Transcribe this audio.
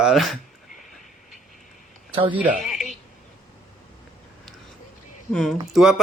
6ကြီးလား။ သူက။